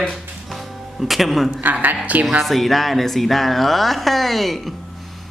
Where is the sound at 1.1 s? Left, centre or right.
Centre.